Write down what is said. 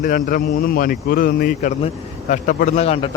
2.5-3 മണിക്കൂർ നിന്ന് ഈ കിടന്ന് കഷ്ടപ്പെടുന്ന കണ്ടിട്ട്.